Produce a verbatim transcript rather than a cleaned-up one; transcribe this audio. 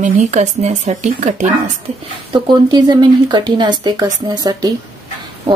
ही कसण्यासाठी कठीण असते. तर कोणती जमीन ही कठीण असते कसण्यासाठी?